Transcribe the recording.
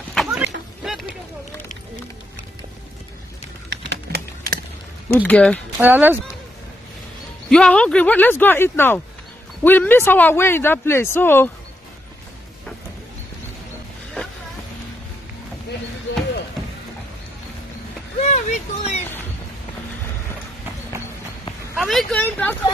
Good girl. Oya, let's. You are hungry. What? Let's go and eat now. We miss our way in that place. So. Where are we going? Are we going back?